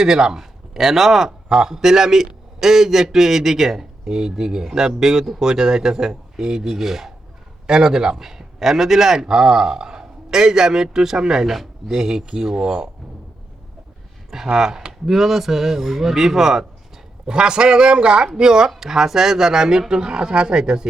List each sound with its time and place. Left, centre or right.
0.0 s a man's voice: centre
14.5 s a man's voice: centre
17.2 s a man's voice: right